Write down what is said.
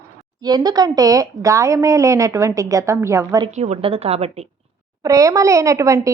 ఎందుకంటే గాయమే లేనటువంటి గతం ఎవ్వరికీ ఉండదు కాబట్టి. ప్రేమ లేనటువంటి.